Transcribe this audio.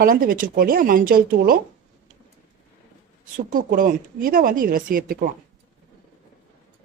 கலந்து வச்சுருக்கோம் இல்லையா, மஞ்சள் தூளும் சுக்கு கூடவும், இதை வந்து இதில் சேர்த்துக்கலாம்.